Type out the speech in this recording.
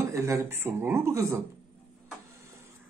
Ellerin pis olur. Olur mu kızım?